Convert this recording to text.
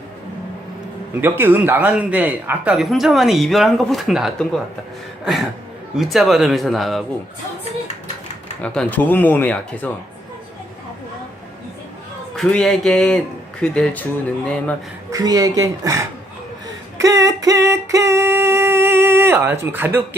몇 개 음 나갔는데 아까 혼자만의 이별한 것보단 나았던 것 같다. 으자 발음에서 나가고 약간 좁은 모음에 약해서 그에게 그댈 주는 내 맘 그에게 아 좀 가볍게.